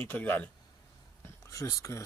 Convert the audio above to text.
I tak dalej. Wszystko jest.